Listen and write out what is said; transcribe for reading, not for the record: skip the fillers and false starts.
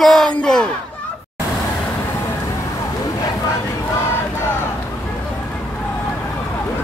Kongo.